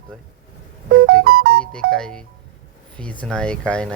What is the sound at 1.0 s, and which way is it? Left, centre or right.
Music, right.